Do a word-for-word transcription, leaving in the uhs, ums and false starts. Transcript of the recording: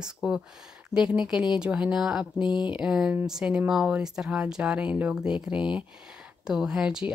उसको देखने के लिए जो है ना अपनी सिनेमा और इस तरह जा रहे हैं लोग, देख रहे हैं। तो है जी।